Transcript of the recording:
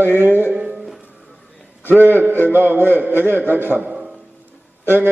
Hi trade enga nge enge kan thlan. Enge.